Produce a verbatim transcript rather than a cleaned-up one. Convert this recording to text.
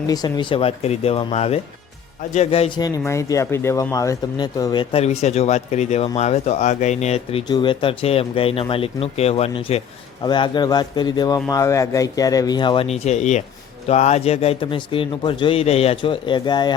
Condition વિશે વાત કરી દેવામાં આવે, આ જે ગાય છે એની માહિતી આપી દેવામાં આવે તમને, તો વેતર વિશે જો વાત કરી દેવામાં આવે તો આ ગાયને ત્રીજું વેતર છે એમ ગાયના માલિકનું કહેવાનું છે. હવે આગળ વાત કરી દેવામાં આવે આ ગાય ક્યારે વિહાવાની છે એ, તો આ જે ગાય તમે સ્ક્રીન ઉપર જોઈ રહ્યા છો એ ગાય.